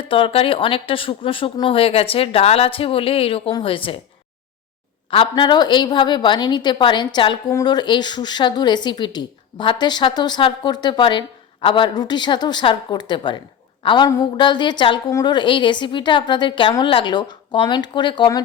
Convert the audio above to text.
তরকারি অনেকটা শুকনো শুকনো হয়ে গেছে, ডাল আছে বলে এইরকম হয়েছে। আপনারাও এইভাবে বানিয়ে নিতে পারেন চাল কুমড়োর এই সুস্বাদু রেসিপিটি। ভাতের সাথেও সার্ভ করতে পারেন, আবার রুটির সাথেও সার্ভ করতে পারেন। আমার মুগ ডাল দিয়ে চাল কুমড়োর এই রেসিপিটা আপনাদের কেমন লাগলো কমেন্ট করে কমেন্ট।